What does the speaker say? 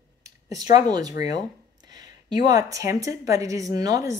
The struggle is real. You are tempted, but it is not as